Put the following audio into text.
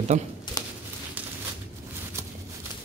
చేద్దాం.